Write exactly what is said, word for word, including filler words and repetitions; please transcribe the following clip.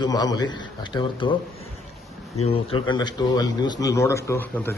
ಮಾಮೂಲಿ ಅಷ್ಟೇ ಹೊರತು ನೀವು ತಿಳ್ಕೊಂಡಷ್ಟು, ಅಲ್ಲಿ ನ್ಯೂಸ್ನಲ್ಲಿ ನೋಡೋಷ್ಟು ಅಂತ.